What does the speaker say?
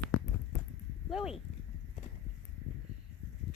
Louie.